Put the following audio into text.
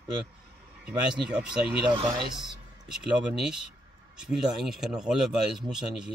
Ich weiß nicht, ob es da jeder weiß. Ich glaube nicht. Spielt da eigentlich keine Rolle, weil es muss ja nicht